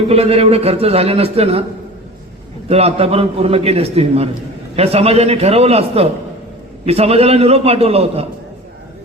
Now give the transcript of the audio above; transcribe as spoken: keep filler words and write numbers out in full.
जर एवढे खर्च झाले नसते ना, तर आतापर्यंत पूर्ण केले असते इमारत. ह्या समाजाने ठरवलं असतं. मी समाजाला निरोप पाठवला होता.